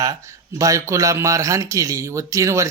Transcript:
बायकोला मारहाण केली व 3 वर्ष.